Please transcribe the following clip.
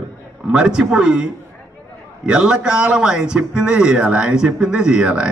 మర్చిపోయి ఎల్లకాలం ఆయన చెప్పిందే చేయాలి, ఆయన చెప్పిందే చేయాలి.